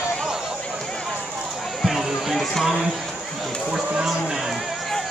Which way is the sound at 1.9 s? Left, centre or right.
Centre.